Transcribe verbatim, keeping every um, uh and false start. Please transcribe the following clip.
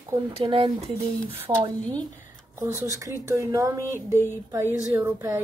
Contenente dei fogli con su scritto i nomi dei paesi europei.